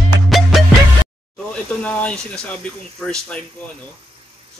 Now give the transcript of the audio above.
So ito na yung sinasabi kong first time ko, no?